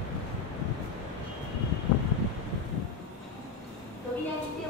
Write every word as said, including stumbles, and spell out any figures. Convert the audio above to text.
扉に手を。